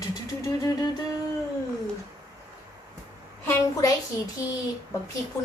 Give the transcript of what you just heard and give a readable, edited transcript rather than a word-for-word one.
แฮ่งผู้ใดขี้ถี่ บักพริกผู้